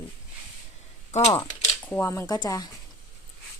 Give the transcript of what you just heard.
ก็ครัวมันก็จะ